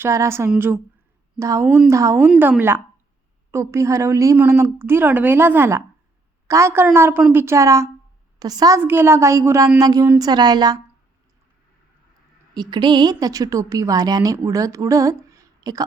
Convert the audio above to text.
बिचारा संजू धावून धावून दमला. टोपी हरवली म्हणून अगदी रडवेला झाला. काय करणार पण बिचारा, तसाच गेला गाईगुरांना घेऊन चरायला. इकडे त्याची टोपी वाऱ्याने उडत उडत एका.